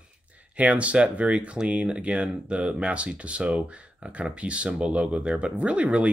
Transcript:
Handset, very clean. Again, the Massy Tissot kind of peace symbol logo there, but really, really